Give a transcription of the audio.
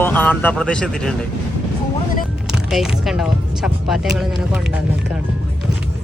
ആന്ധ്രാപ്രദേശ് എത്തിയിട്ടുണ്ട്. ഗൈസ്, കണ്ടോ, ചപ്പാത്തി ഞങ്ങളിങ്ങനെ കൊണ്ടുവന്നേക്കാണ്.